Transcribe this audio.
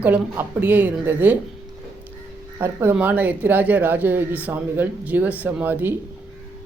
அப்படியே இருந்தது. அற்புதமான எத்திராஜ ராஜயோகி சுவாமிகள் ஜீவசமாதி.